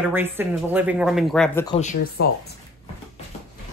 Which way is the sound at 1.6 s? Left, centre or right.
Left.